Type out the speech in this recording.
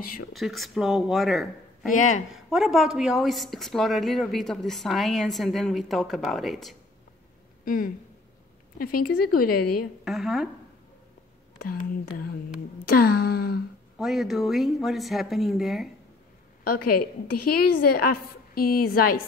To explore water. Right? Yeah. What about we always explore a little bit of the science and then we talk about it? I think it's a good idea. Uh-huh. Dun, dun, dun. What are you doing? What is happening there? Okay, here's the is ice.